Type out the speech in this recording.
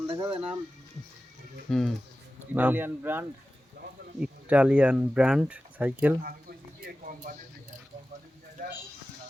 দেখা যায় নাম। নাম। Italian brand. Italian brand cycle.